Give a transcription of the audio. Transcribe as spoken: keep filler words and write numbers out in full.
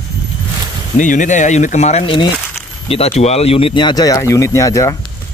Ini unitnya ya, unit kemarin ini kita jual unitnya aja ya, unitnya aja.